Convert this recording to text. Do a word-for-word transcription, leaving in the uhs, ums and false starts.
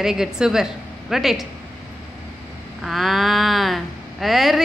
Very good, super. Rotate. Ah, very.